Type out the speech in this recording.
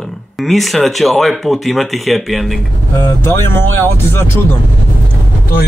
Mislim da će ovaj put imati happy ending. Da li je ovaj auto izgleda čudno? To.